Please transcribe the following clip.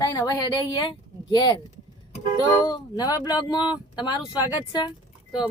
હવે હેડે છીએ ઘેર. તો નવા બ્લોગમાં તમારું સ્વાગત છે. તો.